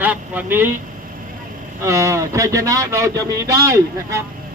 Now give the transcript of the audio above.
ครับวันนี้ ชัยชนะเราจะมีได้นะครับ